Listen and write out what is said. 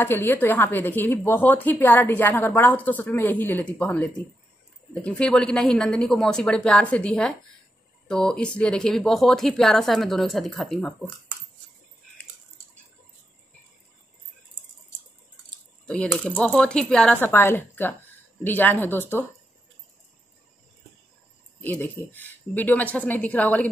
के लिए। तो यहाँ पे देखिए ये भी बहुत ही प्यारा डिजाइन, अगर बड़ा होता तो सच में मैं यही ले लेती, पहन लेती, लेकिन फिर बोली कि नहीं नंदिनी को मौसी बड़े प्यार से दी है, तो इसलिए देखिए भी बहुत ही प्यारा सा है। मैं दोनों एक साथ दिखाती हूँ आपको। तो ये देखिए बहुत ही प्यारा सा पायल का डिजाइन है दोस्तों। ये देखिए वीडियो में अच्छा से नहीं दिख रहा होगा लेकिन।